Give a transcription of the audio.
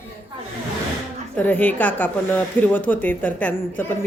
तर हे काका पण फिरवत होते, तर त्यांचं पण.